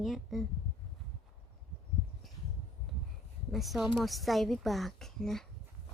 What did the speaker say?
เงี้ย มาซ้อมมอไซค์วิบากนะ